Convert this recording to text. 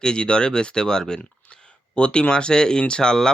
KG দরে বেচতে পারবেন। প্রতি মাসে ইনশাআল্লাহ।